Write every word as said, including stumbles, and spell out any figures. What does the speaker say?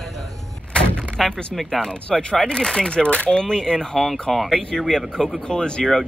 Time for some McDonald's. So I tried to get things that were only in Hong Kong. Right here we have a Coca-Cola Zero.